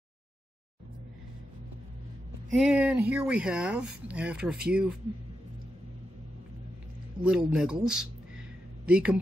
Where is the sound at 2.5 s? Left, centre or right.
Centre.